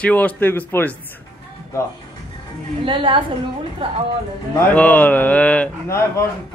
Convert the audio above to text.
Още е госпожица. Да. Леле, аз съм любо ли трябва? Леле. Най-важното.